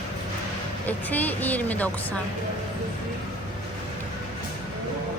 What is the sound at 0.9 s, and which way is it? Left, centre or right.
A woman's voice, centre.